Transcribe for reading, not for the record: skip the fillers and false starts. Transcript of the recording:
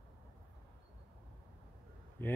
Yeah.